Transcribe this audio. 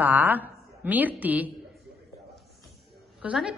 Va? Mirti? Cosa ne